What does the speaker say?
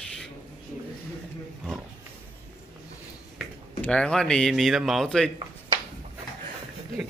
好，来换你，你的毛最。